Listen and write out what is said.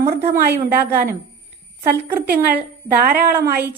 സമൃദ്ധമായി ഉണ്ടാകാനും സൽകൃത്യങ്ങൾ ധാരാളമായി.